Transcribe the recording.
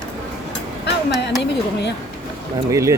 อ้าวทำไมอันนี้มาอยู่ตรงนี้อะ มันมีเลื่อน